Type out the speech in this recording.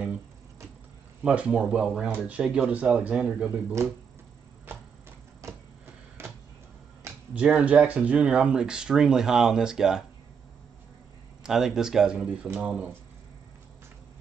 Much more well-rounded. Shai Gilgeous-Alexander, go Big Blue. Jaren Jackson Jr., I'm extremely high on this guy. I think this guy's going to be phenomenal.